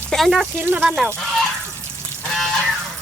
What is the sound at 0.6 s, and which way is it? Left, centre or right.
Speech, right.